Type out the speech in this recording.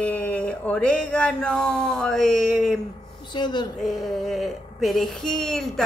Orégano, perejil.